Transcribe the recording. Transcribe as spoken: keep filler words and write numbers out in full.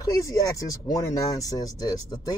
Ecclesiastes one and nine says this: the thing